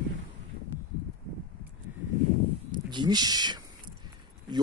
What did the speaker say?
Geniş.